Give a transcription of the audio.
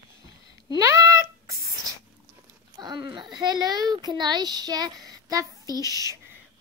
Next! Hello, can I share the fish?